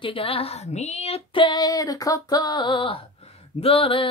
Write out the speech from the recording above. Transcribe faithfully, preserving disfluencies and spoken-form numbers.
けが見えていること。どれ。